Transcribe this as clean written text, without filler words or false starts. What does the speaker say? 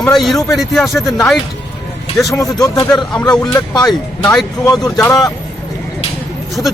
আমরা ইউরোপের ইতিহাসে যে নাইট, যে সমস্ত যোদ্ধাদের আমরা উল্লেখ পাই, নাইট ট্রুবাদুর, যারা শুধু